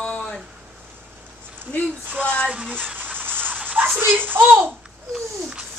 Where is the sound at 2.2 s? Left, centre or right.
Left.